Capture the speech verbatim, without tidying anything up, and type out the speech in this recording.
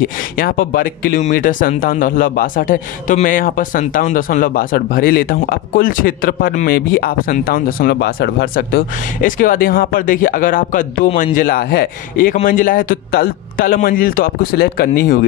यहाँ पर वर्ग किलोमीटर संतावन दशमलव बासठ है, तो मैं यहाँ पर संतावन दशमलव बासठ भरे लेता हूँ। अब कुल क्षेत्रफल में भी आप संतावन दशमलव बासठ भर सकते हो। इसके बाद यहाँ पर देखिए, अगर आपका दो मंजिला है, एक मंजिला है तो तल तल मंजिल तो आपको सिलेक्ट करनी ही होगी।